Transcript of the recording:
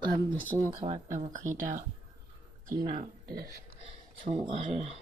Soon come out, I will clean out this. Soon wash it.